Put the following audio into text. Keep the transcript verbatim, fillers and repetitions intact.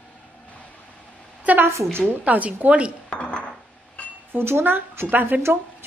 再把腐竹倒进锅里，腐竹呢煮半分钟。